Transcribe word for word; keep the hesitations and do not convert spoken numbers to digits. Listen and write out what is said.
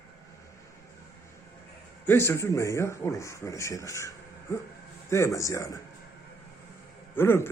Neyse üzülmeyin ya. Olur böyle şeyler. Hı? Değmez yani. Öyle mi?